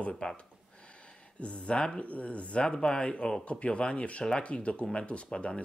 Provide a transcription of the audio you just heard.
Wypadku. Zadbaj o kopiowanie wszelakich dokumentów składanych.